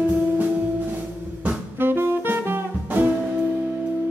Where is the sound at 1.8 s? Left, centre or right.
Right.